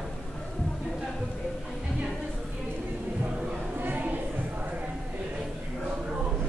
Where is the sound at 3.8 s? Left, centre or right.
Right.